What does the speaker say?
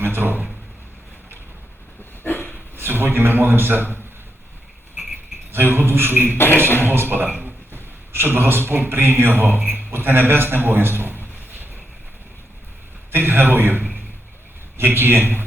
Дмитро. Сьогодні ми молимося за його душу і просимо Господа, щоб Господь прийняв його у те небесне воїнство, тих героїв, які